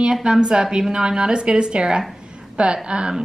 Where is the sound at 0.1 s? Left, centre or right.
Centre.